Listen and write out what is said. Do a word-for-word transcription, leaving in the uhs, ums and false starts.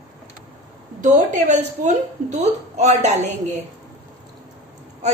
दो टेबलस्पून दूध और डालेंगे। और